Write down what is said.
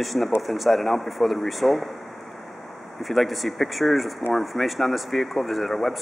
Condition them both inside and out before they're resold. If you'd like to see pictures with more information on this vehicle, visit our website.